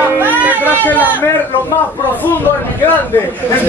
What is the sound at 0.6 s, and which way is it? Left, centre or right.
Speech, left.